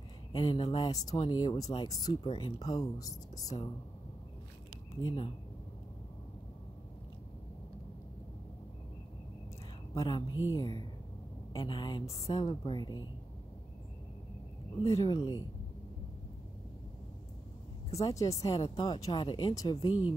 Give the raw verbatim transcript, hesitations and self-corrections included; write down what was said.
And in the last twenty, it was like superimposed. So, you know. But I'm here and I am celebrating. Literally. 'Cause I just had a thought try to intervene.